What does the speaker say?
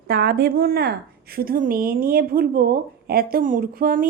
তা ভেবো না, শুধু মেয়ে নিয়ে ভুলবো, এত মূর্খ আমি।